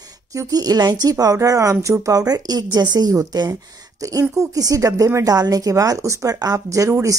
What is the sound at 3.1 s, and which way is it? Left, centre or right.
A woman's voice, right.